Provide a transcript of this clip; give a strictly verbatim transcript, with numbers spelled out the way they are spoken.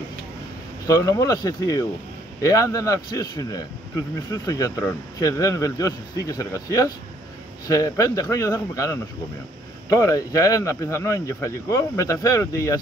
Στο νομό Λασιθίου, εάν δεν αυξήσουν τους μισθούς των γιατρών και δεν βελτιώσουν τις συνθήκες εργασίας, σε πέντε χρόνια δεν θα έχουμε κανένα νοσοκομείο. Τώρα, για ένα πιθανό εγκεφαλικό μεταφέρονται οι